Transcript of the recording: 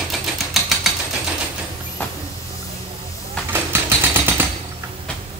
(no speech)